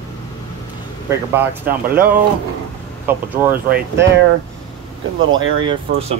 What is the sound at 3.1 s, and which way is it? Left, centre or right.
Speech, centre.